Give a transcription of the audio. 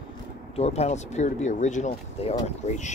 Door panels appear to be original. They are in great shape.